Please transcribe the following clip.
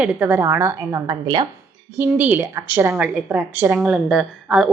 എടുത്തവരാണ് എന്നുണ്ടെങ്കിൽ ഹിന്ദിയിൽ അക്ഷരങ്ങൾ എത്ര അക്ഷരങ്ങളുണ്ട്,